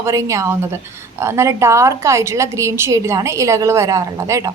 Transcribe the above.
Flowering ആവുന്നത്. നല്ല dark ആയിട്ടുള്ള ഗ്രീൻ ഷെയ്ഡിലാണ് ഇലകൾ വരാറുള്ളത് കേട്ടോ.